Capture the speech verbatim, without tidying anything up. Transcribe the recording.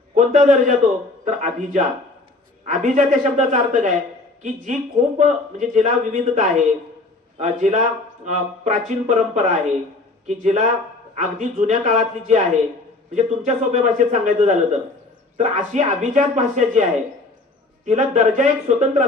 कोणता दर्जा तो? तर अभिजात. अभिजात या शब्दाचा अर्थ काय की जी खूप म्हणजे जिला विविधता आहे, अ, जिला अ, प्राचीन परंपरा आहे, की जिला अगदी जुन्या काळातली जी आहे, म्हणजे तुमच्या सोप्या भाषेत सांगायचं झालं तर तर अशी अभिजात भाषा जी आहे तिला दर्जा एक स्वतंत्र.